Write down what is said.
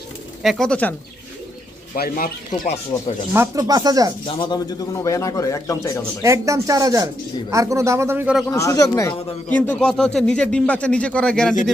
কত চান? ভাই মাত্র 5000 টাকা। মাত্র 5000। দামাদামি যদি কোনো ব্যয় না করে একদম 4000 টাকা। একদম 4000। জি ভাই। আর কোনো দামাদামি করার কোনো সুযোগ নাই। দামাদামি করার কিন্তু কথা হচ্ছে নিজের ডিম বাচ্চা নিজে করার গ্যারান্টি।